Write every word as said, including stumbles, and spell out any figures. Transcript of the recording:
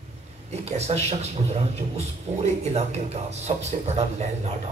एक ऐसा शख्स गुजरा जो उस पूरे इलाके का सबसे बड़ा लैंडलॉर्ड।